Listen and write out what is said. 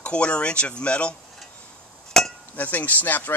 Quarter inch of metal. That thing snapped right.